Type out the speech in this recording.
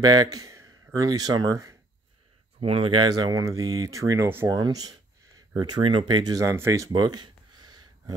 Back early summer from one of the guys on one of the Torino forums or Torino pages on Facebook.